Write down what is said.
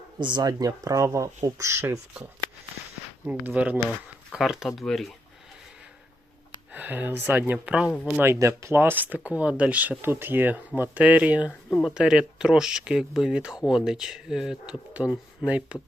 Задня права обшивка. Дверна карта двері. Задня права, вона йде пластикова. Далі тут є матерія. Ну, матерія трошки якби відходить. Тобто неї.